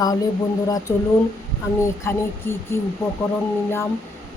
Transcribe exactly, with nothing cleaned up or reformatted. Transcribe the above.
তাহলে বন্ধুরা চলুন, আমি এখানে কি কি উপকরণ নিলাম।